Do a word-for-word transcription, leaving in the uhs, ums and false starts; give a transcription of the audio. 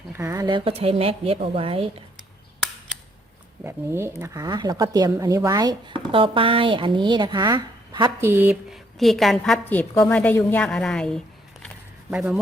นะคะ แล้วก็ใช้แม็กเย็บเอาไว้ แบบนี้นะคะเราก็เตรียมอันนี้ไว้ต่อไปอันนี้นะคะ พับจีบที่การพับจีบก็ไม่ได้ยุ่งยากอะไร ใบมะม่วง